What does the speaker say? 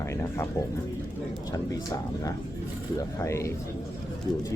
นะครับผม ชั้น B3 นะเผื่อใคร อยู่ที่